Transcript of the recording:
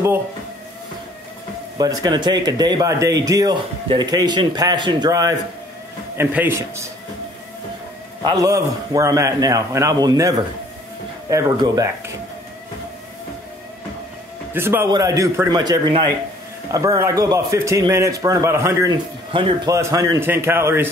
But it's going to take a day-by-day deal, dedication, passion, drive, and patience. I love where I'm at now, and I will never, ever go back. This is about what I do pretty much every night. I go about 15 minutes, burn about 100 plus, 110 calories.